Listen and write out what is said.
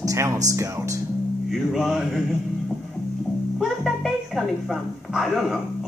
Talent Scout. Here I am. Where's that bass coming from? I don't know.